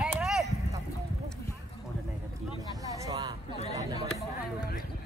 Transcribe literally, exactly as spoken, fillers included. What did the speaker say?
Ôi, đợt này là gì nữa? Xoa.